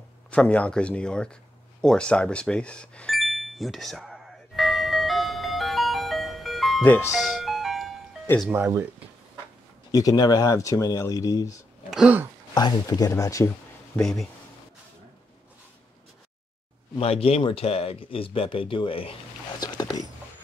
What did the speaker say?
From Yonkers, New York, or cyberspace. You decide. This is my rig. You can never have too many LEDs. I didn't forget about you, baby. My gamer tag is Beppe Due. That's with the B.